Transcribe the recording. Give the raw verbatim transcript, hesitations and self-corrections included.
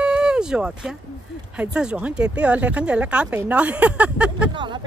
rồi thế hay cho rồi hắn chạy tiêu lấy hắn chạy lấy cá phải nó.